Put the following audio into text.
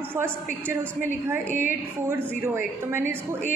first picture उसमें लिखा है 8408, तो मैंने इसको